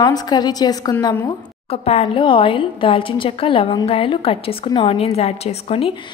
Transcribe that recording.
Prawns curry చేసుకుందాము. ఒక ప్యాన్లో ఆయిల్, దాల్చిన చెక్క, లవంగాయలు, కట్ చేసుకున్న ఆనియన్స్ యాడ్ చేసుకొని.